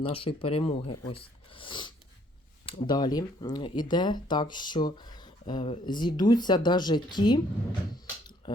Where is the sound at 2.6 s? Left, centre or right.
Centre.